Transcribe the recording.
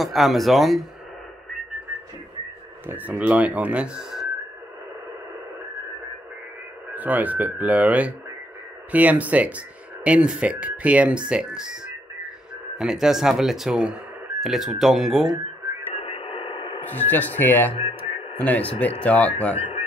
Off Amazon. Get some light on this. Sorry, it's a bit blurry. PM6, Inphic PM6. And it does have a little dongle, which is just here. I know it's a bit dark, but